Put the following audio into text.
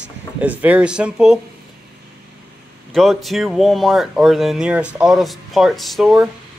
It's very simple. Go to Walmart or the nearest auto parts store.